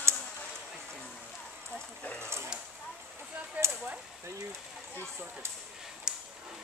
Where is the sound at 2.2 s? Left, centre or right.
Right.